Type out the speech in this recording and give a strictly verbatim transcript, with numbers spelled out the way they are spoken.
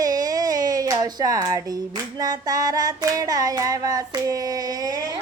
અષાઢી બીજના તારા તેડા આવ્યા છે.